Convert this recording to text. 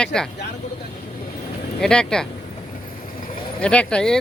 একটা, এটা একটা, এটা একটা।